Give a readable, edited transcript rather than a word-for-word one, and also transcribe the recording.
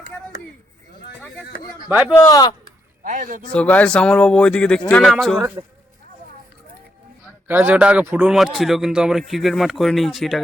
ভাইপো। So guys, আমার বাবু ওইদিকে দেখতেই পাচ্ছ। গাইস, ওটা আগে ফুটবল মাঠ ছিল, কিন্তু আমরা ক্রিকেট মাঠ করে নিয়েছি এটাকে।